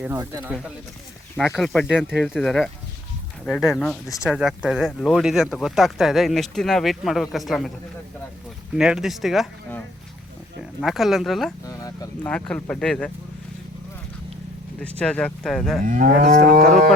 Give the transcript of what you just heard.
ಏನೋ ನಾಲ್ಕಲ್ ಪಡ್ಡೆ ಅಂತ ಹೇಳ್ತಿದ್ದಾರೆ. ರೆಡ್ ಏನು ಡಿಸ್ಚಾರ್ಜ್ ಆಗ್ತಾ ಇದೆ, ಲೋಡ್ ಇದೆ ಅಂತ ಗೊತ್ತಾಗ್ತಾ ಇದೆ. ಇನ್ನೆಷ್ಟು ದಿನ ವೆಯ್ಟ್ ಮಾಡ್ಬೇಕು ಅಸ್ಲಾಂ ಇದು? ಇನ್ನೆರಡು ದಿವಸದಿಗ. ಓಕೆ, ನಾಲ್ಕಲ್ ಅಂದ್ರಲ್ಲ, ನಾಲ್ಕಲ್ ಪಡ್ಡೆ ಇದೆ, ಡಿಸ್ಚಾರ್ಜ್ ಆಗ್ತಾ ಇದೆ. 2 ದಿವಸದಲ್ಲಿ ಕರು.